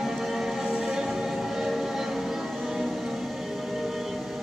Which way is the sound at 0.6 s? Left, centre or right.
Centre.